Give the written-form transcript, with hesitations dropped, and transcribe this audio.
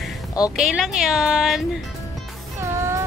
Okay lang yon.